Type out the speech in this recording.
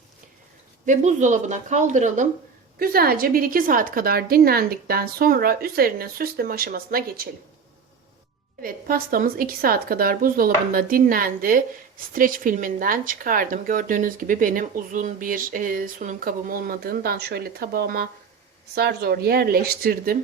Ve buzdolabına kaldıralım. Güzelce 1-2 saat kadar dinlendikten sonra üzerine süsleme aşamasına geçelim. Evet, pastamız 2 saat kadar buzdolabında dinlendi. Streç filminden çıkardım. Gördüğünüz gibi benim uzun bir sunum kabım olmadığından şöyle tabağıma zar zor yerleştirdim.